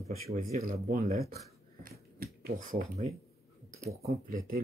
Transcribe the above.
On va choisir la bonne lettre pour former, pour compléter.